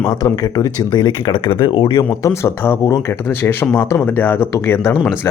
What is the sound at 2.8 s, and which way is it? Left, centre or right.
Speech, left.